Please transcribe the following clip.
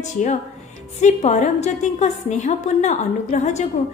ଝିଅ ଶ୍ରୀ ପରମଜ୍ୟୋତିଙ୍କ ସ୍ନେହପୂର୍ଣ୍ଣ ଅନୁଗ୍ରହ ଯୋଗୁଁ।